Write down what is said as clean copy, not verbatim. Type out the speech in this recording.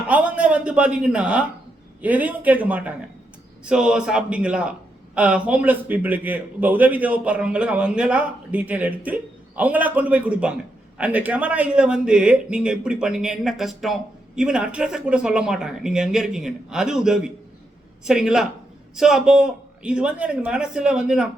அவங்க வந்து பார்த்தீங்கன்னா எதையும் கேட்க மாட்டாங்க. ஸோ சாப்பிட்டீங்களா, ஹோம்லெஸ் பீப்புளுக்கு இப்போ உதவி தேவைப்படுறவங்களுக்கு அவங்களா டீட்டெயில் எடுத்து அவங்களா கொண்டு போய் கொடுப்பாங்க. அந்த கேமரா இதில் வந்து நீங்கள் எப்படி பண்ணீங்க, என்ன கஷ்டம், ஈவன் அட்ரஸை கூட சொல்ல மாட்டாங்க நீங்கள் எங்கே இருக்கீங்கன்னு. அது உதவி, சரிங்களா? ஸோ அப்போது இது வந்து எனக்கு மனசில் வந்து நான்